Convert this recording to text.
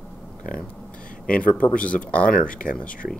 Okay? And for purposes of honors chemistry,